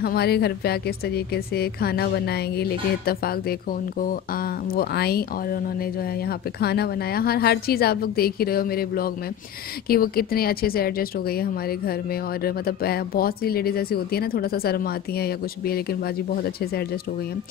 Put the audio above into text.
हमारे घर पे आके इस तरीके से खाना बनाएंगे, लेकिन इत्तेफाक देखो उनको वो आई और उन्होंने जो है यहाँ पे खाना बनाया। हर चीज़ आप लोग देख ही रहे हो मेरे ब्लॉग में कि वो कितने अच्छे से एडजस्ट हो गई है हमारे घर में। और मतलब बहुत सी लेडीज़ ऐसी होती है ना, थोड़ा सा शर्माती हैं या कुछ भी, लेकिन बाजी बहुत अच्छे से एडजस्ट हो गई हैं।